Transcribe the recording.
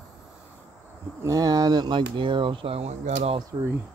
Nah, I didn't like the arrow, so I went and got all three.